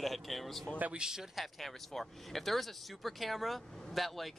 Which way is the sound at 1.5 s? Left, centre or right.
Centre.